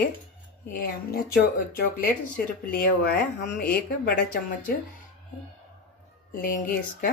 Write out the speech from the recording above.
ये हमने chocolate syrup लिया हुआ है, हम एक बड़ा चम्मच लेंगे इसका।